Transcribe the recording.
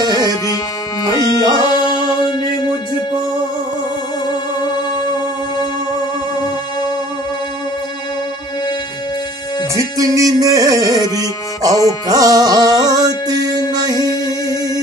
मेरी मैया ने मुझको जितनी मेरी औकात नहीं।